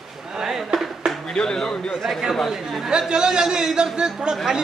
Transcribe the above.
Video ले लो, video अच्छा। चलो जल्दी इधर से थोड़ा खाली।